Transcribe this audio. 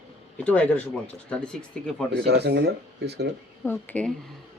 এটাও 1150, 36 থেকে 46। Colour ना, पीस कलर। Okay.